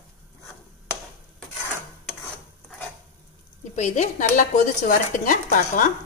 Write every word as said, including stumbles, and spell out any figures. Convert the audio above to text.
இப்போ இது நல்லா கொதிச்சு வரட்டுங்க, பார்க்கலாம்.